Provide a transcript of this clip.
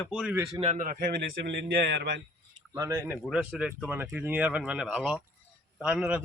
পরিবেশ আপনারা family family নিয়ে আসবেন, মানে এনে ঘুরে সুরে একটু মানে ফিল নিয়ে আসবেন, মানে ভালো। আপনারা।